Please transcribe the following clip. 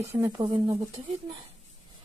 Їх не повинно бути видно.